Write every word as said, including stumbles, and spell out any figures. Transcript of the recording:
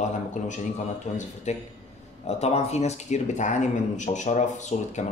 أهلا بكل مشاهدين قناة Twins for Tech. طبعا في ناس كتير بتعاني من شوشرة في صوره كاميرا.